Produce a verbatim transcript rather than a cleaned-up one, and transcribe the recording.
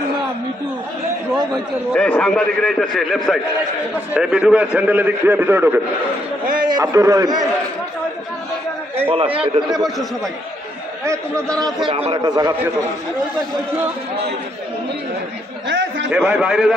এই সাংবাদিকরা এই পাশে লেফট সাইড, এই মিঠু ভাইয়ের স্যান্ডেলের দিক দিয়ে ভিতরে ঢোকেন। আব্দুর রহিম পলাশ, এদের বসো সবাই। এই তোমরা যারা আছে আমার একটা জায়গা দিয়ে তো। এ ভাই, বাইরে।